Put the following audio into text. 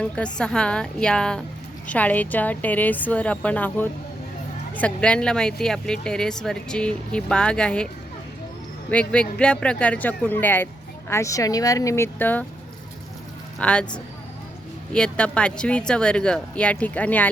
6 या शाळेच्या टेरेसवर आपण आहोत. सगळ्यांना माहिती आपली टेरेसवरची ही बाग आहे. वेगवेगळ्या प्रकारच्या कुंड्या आहेत. आज शनिवार निमित्त आज इयत्ता पाचवीचा वर्ग या ठिकाणी.